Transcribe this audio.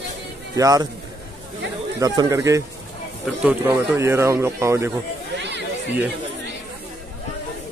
यार दर्शन करके तृप्त हो चुका मैं तो। ये रहा उनका पाँव, देखो ये।